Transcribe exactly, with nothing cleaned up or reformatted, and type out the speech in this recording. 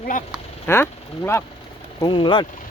হ্যাঁ, কুংলট।